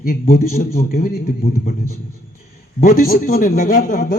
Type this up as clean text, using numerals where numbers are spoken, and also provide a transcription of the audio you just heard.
એક બોધિસત્વ કેવી રીતે બુદ્ધ બને છે? બોધિસત્વને લગાતાર